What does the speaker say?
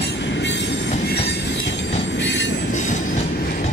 (no speech)